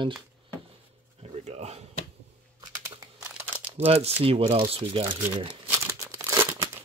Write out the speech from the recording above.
There we go. Let's see what else we got here.